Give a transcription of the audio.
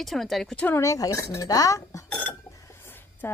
2,000원짜리 9,000원에 가겠습니다. 자,